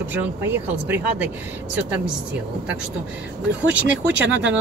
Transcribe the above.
Же он поехал с бригадой, все там сделал. Так что, хоч не хоч, а надо.